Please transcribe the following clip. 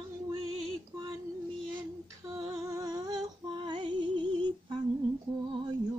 为冠冕可怀，邦国。